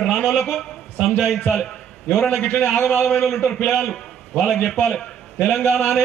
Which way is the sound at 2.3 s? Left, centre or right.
Left.